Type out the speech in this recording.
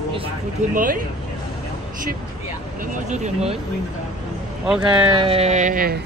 Thuyền mới. Ship. Lấy du thuyền mới. Ok.